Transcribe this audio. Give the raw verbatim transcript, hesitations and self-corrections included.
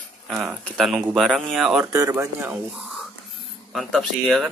Nah, kita nunggu barangnya, order banyak. Uh, mantap sih ya kan.